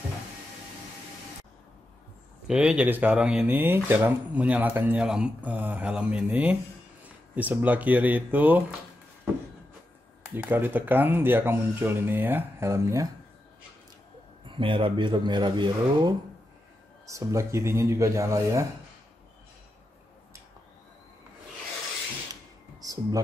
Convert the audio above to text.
Oke, jadi sekarang ini cara menyalakannya helm ini. Di sebelah kiri itu jika ditekan dia akan muncul ini ya helmnya. Merah biru merah biru. Sebelah kirinya juga nyala ya. Sebelah